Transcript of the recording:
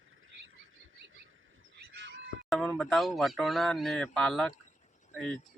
તમને બતાવું, વટોણા ને પાલક. એ.